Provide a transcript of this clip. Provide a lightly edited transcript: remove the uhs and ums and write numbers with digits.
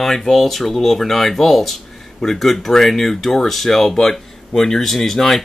9 volts or a little over 9 volts with a good brand new Duracell. But when you're using these 9.